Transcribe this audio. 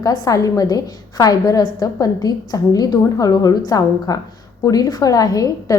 का सालीमध्ये फायबर असतं, पण ती चांगली धुवून हळूहळू चावून खा. पुढील फळ आहे.